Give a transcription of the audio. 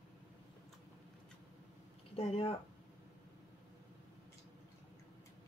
기다려.